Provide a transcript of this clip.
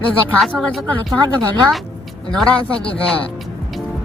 근데 이제 가속을 조금 이렇게 하게 되면 노란색이 이제.